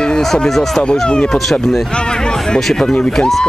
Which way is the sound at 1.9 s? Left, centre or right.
Centre.